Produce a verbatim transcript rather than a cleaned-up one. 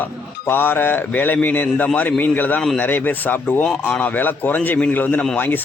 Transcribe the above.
பாறை, வேலை மீன், இந்த மாதிரி மீன்களை தான் நம்ம நிறைய பேர் சாப்பிடுவோம். ஆனால் விலை குறைஞ்ச மீன்களை வந்து நம்ம வாங்கி.